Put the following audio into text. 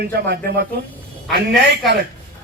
माध्यमातून अन्यायकारक.